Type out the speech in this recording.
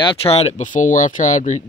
I've tried it before. I've tried